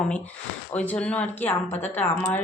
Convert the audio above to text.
কমে, ওই জন্য আর কি আম পাতাটা আমার।